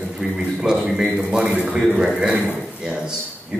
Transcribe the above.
In 3 weeks. Plus, we made the money to clear the record anyway. Yes. You